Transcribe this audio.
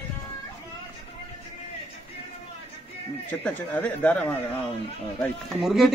చెత్త అదే ధర రైట్. మురుగేటి.